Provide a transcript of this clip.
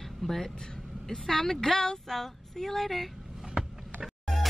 But it's time to go, so see you later.